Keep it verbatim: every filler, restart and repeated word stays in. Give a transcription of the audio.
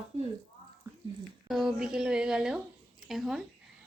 তো বিকেল হয়ে গেল এখন।